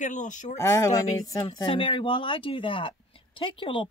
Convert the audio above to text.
Get a little short stubby. Oh, we need something. So, Mary, while I do that, take your little